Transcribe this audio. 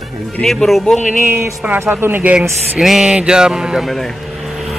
Ini berhubung ini 12.30 nih, gengs. Ini jam ini.